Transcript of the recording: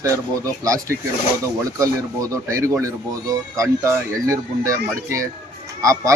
ಇರ್ಬೋದು, ಪ್ಲಾಸ್ಟಿಕ್ ಇರ್ಬೋದು, ಒಳಕಲ್ ಇರ್ಬೋದು, ಟೈರ್ಗಳು ಇರ್ಬೋದು, ಕಂಠ, ಎಳ್ನೀರು ಬುಂಡೆ, ಮಡಿಕೆ, ಆ.